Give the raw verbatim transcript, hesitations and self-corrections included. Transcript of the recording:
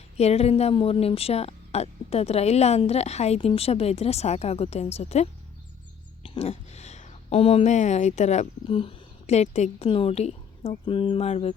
ಎರಡರಿಂದ ಮೂರು ನಿಮಿಷ ಹತ್ತತ್ರ, ಇಲ್ಲ ಅಂದರೆ ಐದು ನಿಮಿಷ ಬೇಯ್ದರೆ ಸಾಕಾಗುತ್ತೆ ಅನಿಸುತ್ತೆ. ಒಮ್ಮೊಮ್ಮೆ ಈ ಥರ ಪ್ಲೇಟ್ ತೆಗೆದು ನೋಡಿ ಮಾಡಬೇಕು.